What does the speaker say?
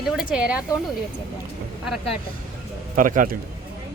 ഇതിലൂടെ ചേരാത്തോണ്ട് ഊരി വെച്ചേക്കാം. പറക്കാട്ട്. പറക്കാട്ടിന്റെ.